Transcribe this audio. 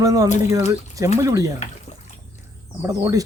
നമ്മളിന്ന് വന്നിരിക്കുന്നത് ചെമ്പല്ലി പിടിക്കാനാണ്. നമ്മുടെ തോട്ടിൽ.